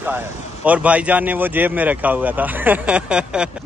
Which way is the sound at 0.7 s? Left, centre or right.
Centre.